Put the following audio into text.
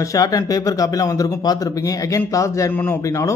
Short and paper காப்பிலாம் வந்திருக்கும், பார்த்துருப்பீங்க. Again class join பண்ணணும் அப்படின்னாலும்.